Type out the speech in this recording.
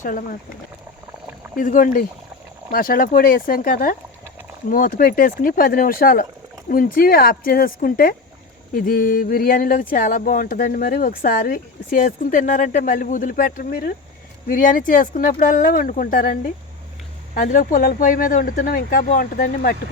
మసాలా. ఇదిగోండి మసాలా పొడి వేసాం కదా, మూత పెట్టేసుకుని 10 నిమిషాలు ఉంచి ఆఫ్ చేసేసుకుంటే ఇది బిర్యానీలోకి చాలా బాగుంటుందండి. మరి ఒకసారి చేసుకుని తిన్నారంటే మళ్ళీ వదిలిపెట్టరు మీరు. బిర్యానీ చేసుకున్నప్పుడల్లా వండుకుంటారండి. అందులో పుల్లల పొయ్యి మీద వండుతున్నాం, ఇంకా బాగుంటుందండి. మట్టి.